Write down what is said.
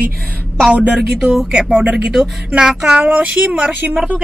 Powder gitu, kayak powder gitu. Nah, kalau shimmer, shimmer tuh.